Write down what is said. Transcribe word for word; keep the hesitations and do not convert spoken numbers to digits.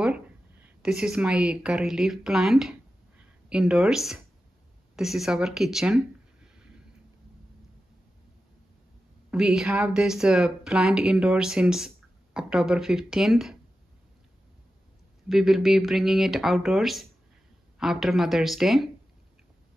This is my curry leaf plant indoors. This is our kitchen. We have this uh, plant indoors since October fifteenth. We will be bringing it outdoors after Mother's Day.